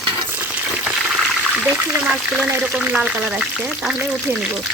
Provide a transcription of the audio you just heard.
দেখছি যে মাছগুলো না এরকম লাল কালার আসছে, তাহলে উঠিয়ে নিব।